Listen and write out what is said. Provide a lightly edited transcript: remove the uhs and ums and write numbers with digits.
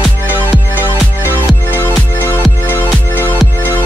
(no speech)